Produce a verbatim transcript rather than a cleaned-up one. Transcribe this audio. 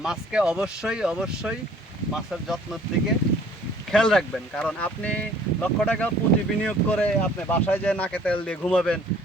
মাছকে অবশ্যই অবশ্যই মাছের যত্নের দিকে খেয়াল রাখবেন, কারণ আপনি লক্ষ টাকা পুঁজি বিনিয়োগ করে আপনি বাসায় যেয়ে নাকে তেল দিয়ে ঘুমাবেন।